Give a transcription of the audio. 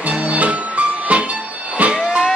(no speech)